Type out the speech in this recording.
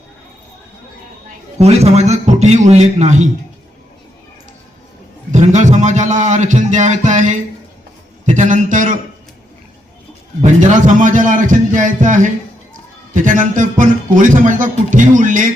कोळी समाजाचा कुठेही उल्लेख नाही. धनगर समाजाला आरक्षण द्यायचं आहे, त्याच्यानंतर बंजारा समाजाला आरक्षण द्यायचं आहे, त्याच्यानंतर पण कोळी समाजाचा कुठेही उल्लेख.